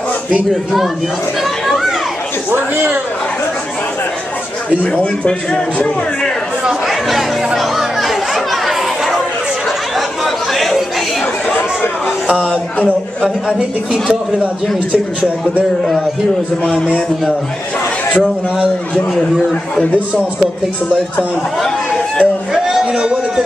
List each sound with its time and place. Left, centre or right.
1.7 s children playing: centre
6.9 s chatter: centre
9.9 s chatter: centre
12.3 s a woman's voice: right
21.6 s a sound: left
22.5 s a sound: centre